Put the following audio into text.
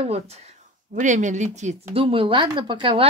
Вот, время летит. Думаю, ладно, пока.